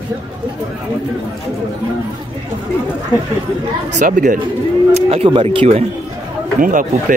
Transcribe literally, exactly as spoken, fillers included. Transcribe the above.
So Abigail, aki ubarikiwe. Mungu akupe.